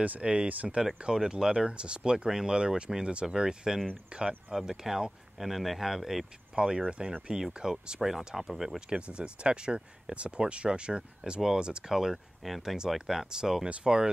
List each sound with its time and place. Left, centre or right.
0.2 s speech: right
0.5 s speech: right
1.0 s speech: centre
4.6 s speech: centre
6.5 s speech: centre
8.7 s speech: right
12.4 s speech: centre
12.7 s speech: centre